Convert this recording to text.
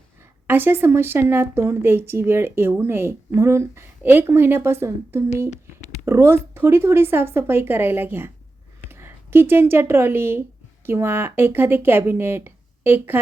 अशा समस्यांना तोंड द्यायची वेळ येऊ नये म्हणून एक महिन्यापासून तुम्ही रोज थोडी थोडी साफसफाई करायला घ्या. किचनच्या ट्रॉली किंवा एखादे कॅबिनेट.